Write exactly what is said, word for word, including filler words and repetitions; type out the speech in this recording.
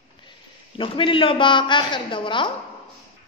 نكمل اللعبة آخر دورة.